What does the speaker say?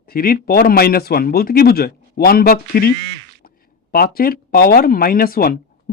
থ্রির পাওয়ার -1 বলতে কি বোঝায়? 1/3। পাঁচের পাওয়ার -1।